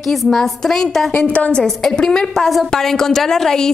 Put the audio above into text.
más 30. Entonces, el primer paso para encontrar la raíz